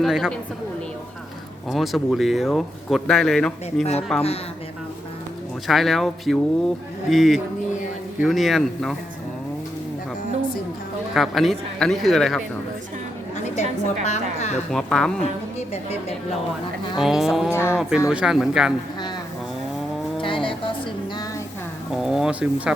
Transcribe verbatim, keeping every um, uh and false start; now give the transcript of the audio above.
อะไรครับ เป็นสบู่เหลวค่ะ อ๋อสบู่เหลวกดได้เลยเนาะมีหัวปั๊ม ค่ะแบบหัวปั๊ม อ๋อใช้แล้วผิวดี ผิวเนียนเนาะอ๋อครับ แล้วก็ซึมเข้า ครับ อันนี้อันนี้คืออะไรครับ อันนี้แบบหัวปั๊มค่ะ แบบหัวปั๊ม เมื่อกี้แบบเป็นแบบหลอดนะคะ อ๋อ มีสองอย่าง เป็นโลชั่นเหมือนกัน ค่ะ อ๋อ ใช้แล้วก็ซึมง่ายค่ะ อ๋อซึมซับ